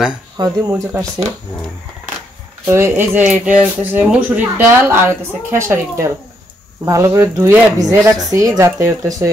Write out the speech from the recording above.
হদি মুজে কাটছি। তো এই যে এটা হচ্ছে মুসুরির ডাল আর হচ্ছে খেসারির ডাল, ভালো করে ধুয়ে ভিজিয়ে রাখছি যাতে হচ্ছে।